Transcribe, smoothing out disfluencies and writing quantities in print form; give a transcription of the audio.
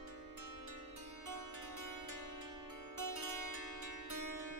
(no speech)